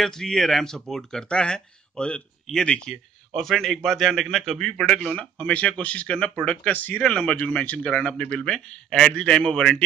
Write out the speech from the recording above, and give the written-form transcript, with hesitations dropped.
3 ये RAM support करता है। और ये देखिए, और फ्रेंड एक बात ध्यान रखना, कभी भी प्रोडक्ट लो ना, हमेशा कोशिश करना प्रोडक्ट का सीरियल नंबर जरूर मेंशन कराना अपने बिल में at the time of warranty.